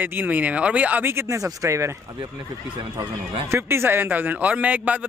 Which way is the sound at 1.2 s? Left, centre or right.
Right.